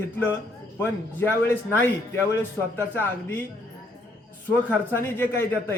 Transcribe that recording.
घेतलं, पण ज्या वेळेस नाही त्यावेळेस स्वतःचा अगदी स्वखर्चाने जे काही देता.